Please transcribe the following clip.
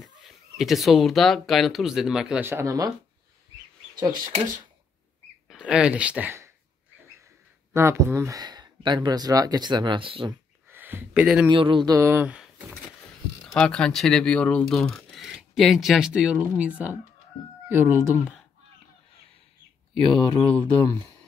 Gece soğurda kaynatırız dedim arkadaşlar anama. Çok şükür. Öyle işte. Ne yapalım? Ben biraz gerçekten rahatsızım. Bedenim yoruldu. Hakan Çelebi yoruldu. Genç yaşta yorulmuyor insan. Yoruldum. Yoruldum.